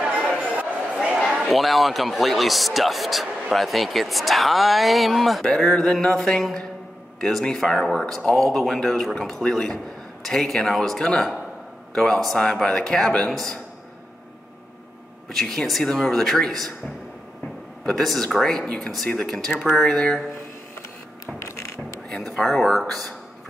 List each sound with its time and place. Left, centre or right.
0.0 s a sound: centre
1.5 s a man's voice: centre
15.2 s a man's voice: centre
17.8 s speech: centre
21.4 s a sound: left
22.2 s a man's voice: centre